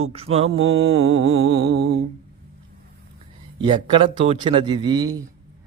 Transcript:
సూక్ష్మము. ఎక్కడ తోచినదిది?